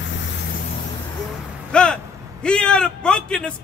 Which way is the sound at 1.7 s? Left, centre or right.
Centre.